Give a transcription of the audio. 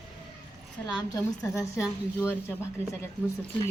चला, आमच्या मस्त अशा ज्वारीच्या भाकरी चालल्यात मस्त चुली.